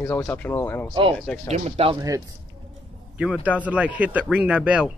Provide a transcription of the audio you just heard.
Is always optional, and I will see you guys next time. Give him 1,000 hits. Give him 1,000 likes. Hit that, ring that bell.